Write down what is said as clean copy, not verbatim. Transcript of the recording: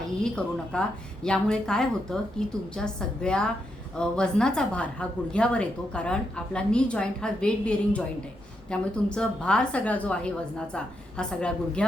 काहीही करू नका. यामुळे काय होतं की तुमच्या सगळ्या वजनाचा भार हा गुडघ्यावर येतो, कारण आपला नी जॉईंट हा weight bearing joint आहे. त्यामुळे तुमचं भार सगळा जो आहे वजनाचा हा सगळा गुडघ्या.